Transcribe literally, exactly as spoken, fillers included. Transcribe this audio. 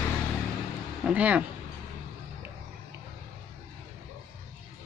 Bạn thấy không?